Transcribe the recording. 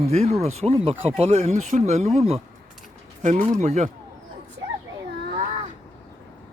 Değil orası oğlum. Bak kapalı, elini sürme, elini vurma. Elini vurma, gel. Açamıyor.